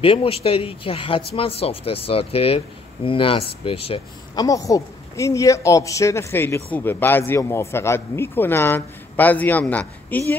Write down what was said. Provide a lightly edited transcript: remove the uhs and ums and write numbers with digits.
به مشتری که حتما soft starter نصب بشه. اما خب این یه option خیلی خوبه، بعضی موافقت می‌کنن، بعضی هم نه. این یه.